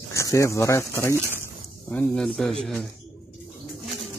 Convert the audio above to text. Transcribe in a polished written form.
خفيف ظريف طري. عندنا الباج هذا.